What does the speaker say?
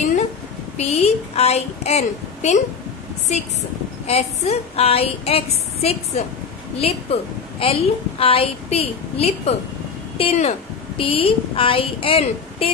Pin, PIN, pin. 6, SIX, 6. Lip, LIP, lip. Tin, TIN, tin.